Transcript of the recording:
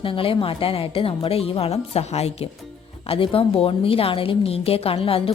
പ്രശ്നങ്ങളെ മാറ്റാനായിട്ട് നമ്മുടെ ഈ വളം സഹായിക്കും. അതിപ്പം ബോൺ മീലാണെങ്കിലും നീം കേക്കാണെങ്കിലും അതിന്റെ